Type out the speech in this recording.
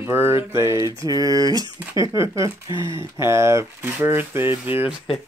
Birthday to you. Happy birthday, dear.